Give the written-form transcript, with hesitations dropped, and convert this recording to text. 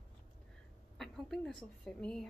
I'm hoping this will fit me.